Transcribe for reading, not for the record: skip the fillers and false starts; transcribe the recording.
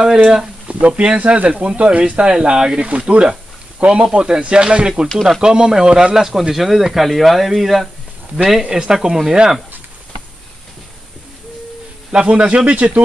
Vereda lo piensa desde el punto de vista de la agricultura, cómo potenciar la agricultura, cómo mejorar las condiciones de calidad de vida de esta comunidad. La Fundación Vichitú